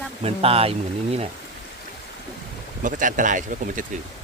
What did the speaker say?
เหมือนตายเหมือนนี่แหละ มันก็จะอันตรายใช่ไหมคุณมันจะถึง